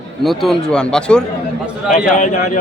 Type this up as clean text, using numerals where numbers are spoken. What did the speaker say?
নতুন জোয়ান। বাছুর?